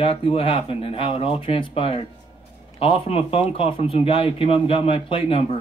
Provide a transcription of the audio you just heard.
Exactly what happened and how it all transpired. All from a phone call from some guy who came up and got my plate number.